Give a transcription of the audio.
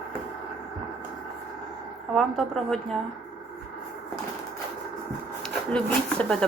А вам доброго дня. Любіть себе.